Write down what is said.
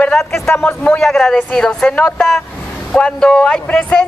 Verdad que estamos muy agradecidos. Se nota cuando hay presencia.